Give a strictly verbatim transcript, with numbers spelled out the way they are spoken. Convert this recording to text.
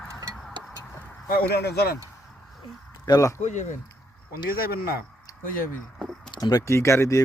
হ্যাঁ, ওটা ওটা জ্বালান। এলা। কই যাবেন? কোন দিকে যাইবেন না? কই যাবি? আমরা কি গাড়ি দিয়ে?